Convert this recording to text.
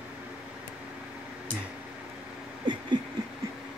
네.